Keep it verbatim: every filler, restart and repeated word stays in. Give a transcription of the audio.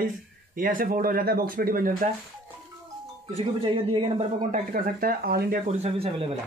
ये ऐसे फोल्ड हो जाता है, बॉक्स पेटी बन जाता है। किसी को भी चाहिए दिए गए नंबर पर कॉन्टैक्ट कर सकता है। All India courier service available है।